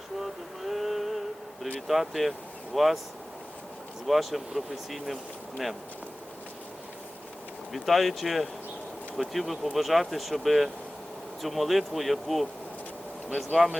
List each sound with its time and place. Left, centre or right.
0.2 s a sound: centre
1.9 s speech: centre
4.0 s speech: centre
7.7 s speech: centre